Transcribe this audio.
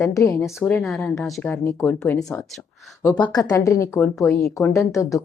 తండ్రి అయిన సూర్యనారాయణరాజు గారిని కోల్పోయిన సంవత్సరం. ఓ పక్క తండ్రిని కోల్పోయి కొండంతో.